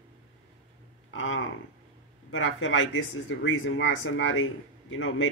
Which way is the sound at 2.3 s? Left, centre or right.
Left.